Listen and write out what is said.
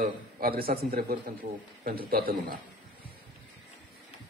Adresați întrebări pentru toată lumea.